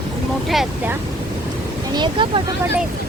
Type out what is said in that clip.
मोठ्या आहेत त्या आणि एका पाठोपाठ एक.